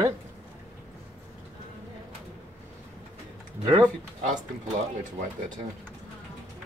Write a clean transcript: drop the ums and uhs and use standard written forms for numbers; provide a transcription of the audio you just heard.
Yep. If you ask them politely to wait their turn.